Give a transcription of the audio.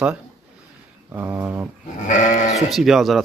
Subsidiya.